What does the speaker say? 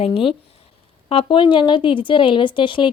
ഇറങ്ങി. അപ്പോൾ ഞങ്ങൾ തിരിച്ച് റെയിൽവേ സ്റ്റേഷനിലേക്ക്.